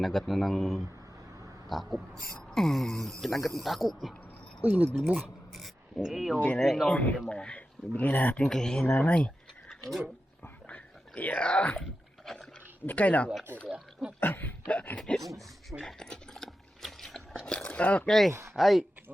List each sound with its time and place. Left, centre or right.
0.0 s speech: centre
4.6 s speech: centre
5.5 s speech: centre
6.8 s speech: centre
8.4 s speech: centre
10.7 s dog: centre
12.2 s rowboat: centre
12.8 s speech: left
15.1 s speech: centre
15.8 s a sound: centre
17.4 s speech: centre
18.1 s speech: centre